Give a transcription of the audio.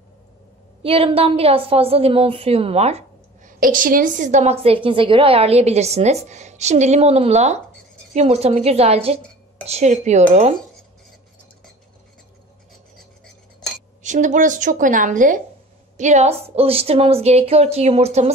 Yarımdan biraz fazla limon suyum var. Ekşiliğini siz damak zevkinize göre ayarlayabilirsiniz. Şimdi limonumla yumurtamı güzelce çırpıyorum. Şimdi burası çok önemli. Biraz ılıştırmamız gerekiyor ki yumurtamız